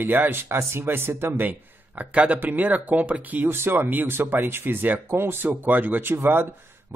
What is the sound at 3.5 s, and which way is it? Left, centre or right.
Speech, right.